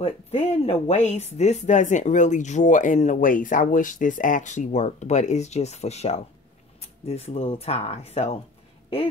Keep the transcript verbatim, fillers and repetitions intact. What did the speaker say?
But then the waist, this doesn't really draw in the waist. I wish this actually worked, but it's just for show. This little tie. So it